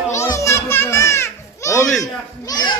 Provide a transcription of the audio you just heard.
Amin.